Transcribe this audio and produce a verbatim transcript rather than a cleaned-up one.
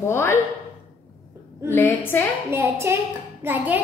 Bol, leche, Leche, galletas.